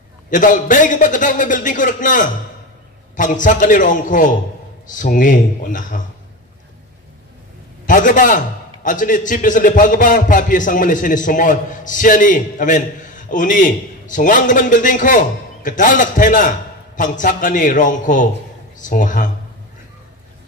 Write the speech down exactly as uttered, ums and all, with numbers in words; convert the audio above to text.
Yadal beg ba gadal me building ko rakna pangchakani rongko songi onaha. Pagaba ajuni chief minister de pagaba pa pi sangmani seni somo siani amen uni songanggaman building ko gadal naktaina pangchakani rongko songha.